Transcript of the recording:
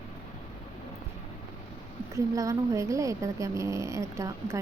Cream লাগানো হয়ে গেলে এটাকে আমি একটা।